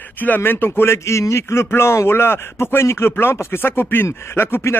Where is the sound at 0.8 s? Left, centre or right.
Left.